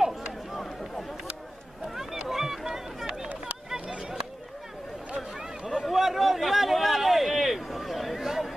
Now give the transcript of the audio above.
Vamos a jugar, Rodri, dale, dale.